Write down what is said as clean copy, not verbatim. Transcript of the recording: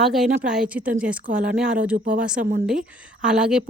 ఎలాగైనా ప్రాయశ్చిత్తం చేసుకోవాలని ఆ రోజు ఉపవాసం ఉండి అలాగే.